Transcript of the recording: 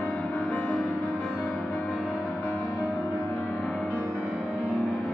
(no speech)